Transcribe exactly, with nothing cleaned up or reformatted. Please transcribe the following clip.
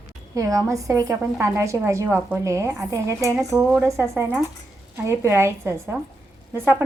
हे बघा, मस्तपैकी आपण तांदळाची भाजी वापरली आहे. आता ह्याच्यातलं आहे ना थोडंसं असं आहे ना हे पिळायचं असं, जसं आपण.